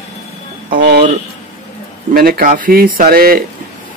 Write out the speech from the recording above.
और मैंने काफ़ी सारे।